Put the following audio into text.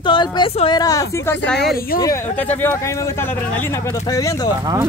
Todo el peso era así contra él. Mire, usted se fijó que a mí me gusta la adrenalina cuando está lloviendo. Ajá.